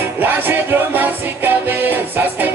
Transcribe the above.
Laše droma sikavel, saste.